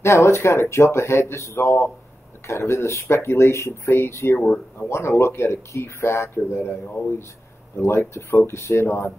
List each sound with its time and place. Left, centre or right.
0.0 s speech: left
4.4 s speech: left
4.8 s speech: left